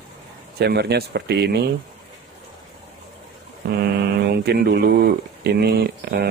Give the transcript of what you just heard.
Chambernya seperti ini. Mungkin dulu ini.